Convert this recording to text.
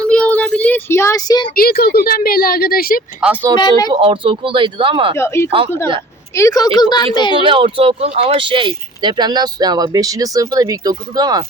Olabilir. Yasin ilkokuldan beri arkadaşım. Aslında ortaokuldaydı da ama. Yok, ilkokulda var. İlkokuldan beri. İlkokul ve ortaokul ama şey depremden yani bak 5. sınıfı da birlikte okuduk ama.